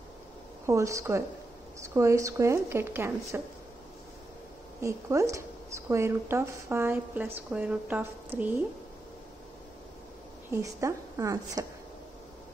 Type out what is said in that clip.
whole square. Square square get cancelled, equals square root of 5 plus square root of 3 is the answer.